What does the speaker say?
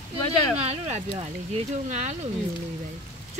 သူကကျတော့ ငါလို့လာပြောတာလေရေချိုငါလိုမျိုးလေးပဲ။